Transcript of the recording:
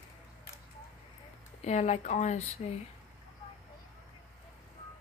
Yeah, like honestly.